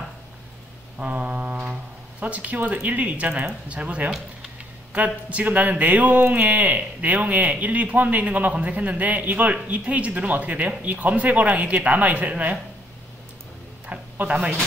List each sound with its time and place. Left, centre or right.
0.9 s a man's voice: centre
13.8 s speech: right